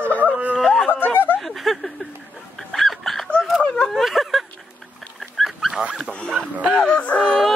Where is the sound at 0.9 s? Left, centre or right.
Left.